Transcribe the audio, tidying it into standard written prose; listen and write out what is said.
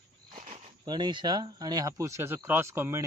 पणीशा आणि हापूस याचं cross combination.